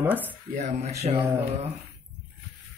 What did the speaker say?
Mas. Ya, Masya Allah.